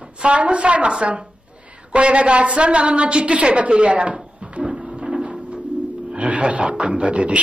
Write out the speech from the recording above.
Saymır saymasın. Qoy evə qayıtsın, mən ondan ciddi söhbət eləyərəm. Rüfət haqqında dedi.